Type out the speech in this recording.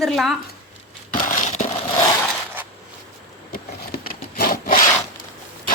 வந்துடலாம்.